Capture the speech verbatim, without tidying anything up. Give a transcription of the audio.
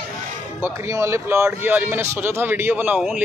बकरियों वाले प्लाट की आज मैंने सोचा था वीडियो बनाऊँ।